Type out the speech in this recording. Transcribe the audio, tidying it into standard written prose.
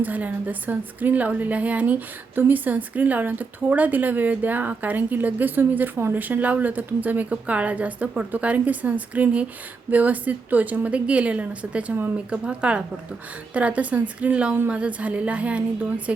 झाल्यानंतर सनस्क्रीन लावलेले आहे आणि तुम्ही सनस्क्रीन लावल्यानंतर थोडा तिला वेळ द्या, कारण की लगेच तुम्ही जर फाउंडेशन लावलं तर तुमचा मेकअप काळा जास्त पडतो, कारण की सनस्क्रीन हे व्यवस्थित त्वचेमध्ये गेलेलं नसतं, त्याच्यामुळे मेकअप हा काळा पडतो. तर आता सनस्क्रीन लावून माझं झालेलं आहे आणि 2